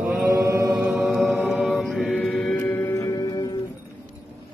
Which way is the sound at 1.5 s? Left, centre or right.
Centre.